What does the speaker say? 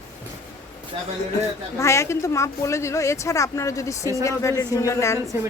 ভাইয়া কিন্তু মাপ বলে দিল। এছাড়া আপনারা যদি সিঙ্গেল বেডের জন্য নেন। সেমি।